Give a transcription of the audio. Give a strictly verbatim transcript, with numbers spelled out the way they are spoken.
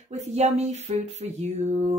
with yummy fruit for you.